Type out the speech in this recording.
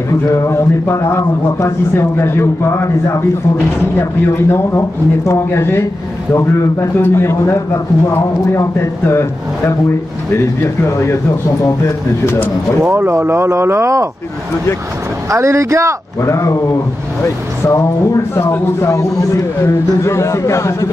Écoute, on n'est pas là, on ne voit pas si c'est engagé ou pas. Les arbitres font des signes, a priori non, non, il n'est pas engagé. Donc le bateau numéro 9 va pouvoir enrouler en tête la bouée. Et les Virtual Alligators sont en tête, messieurs, dames. Oh là là là là. Allez les gars. Voilà, ça enroule, ça enroule, ça enroule. Le deuxième s'écarte un tout.